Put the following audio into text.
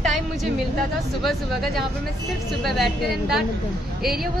Time मुझे मिलता था सुबह सुबह का, जहाँ पर मैं सिर्फ सुबह बैठ कर, and that area.